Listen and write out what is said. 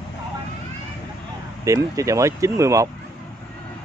Điểm cho Chợ Mới 9-11.